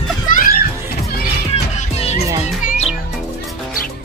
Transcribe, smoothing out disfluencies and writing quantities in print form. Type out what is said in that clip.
Ayan.